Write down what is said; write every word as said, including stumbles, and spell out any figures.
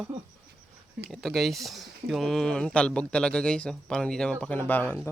Ito guys, yung ano, talbog talaga guys. Oh. Parang hindi na mapakinabangan to.